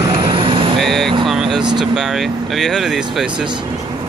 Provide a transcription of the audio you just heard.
88 kilometers to Barrie. Have you heard of these places?